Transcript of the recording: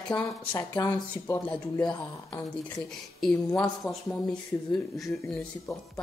Chacun supporte la douleur à un degré. Et moi, franchement, mes cheveux, je ne supporte pas.